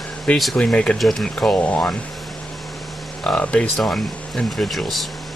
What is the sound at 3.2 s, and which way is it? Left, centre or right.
Speech, centre.